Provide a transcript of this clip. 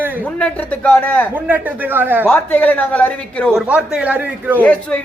முன்னேற்றத்துக்கான வார்த்தைகளை நாங்கள் அறிவிக்கிறோம். ஒரு வார்த்தைகளை அறிவிக்கிறோம். இயேசுவை.